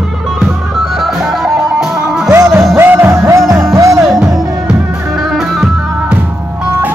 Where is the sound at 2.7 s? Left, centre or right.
Right.